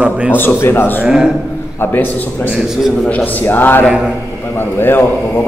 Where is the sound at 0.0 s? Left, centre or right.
Right.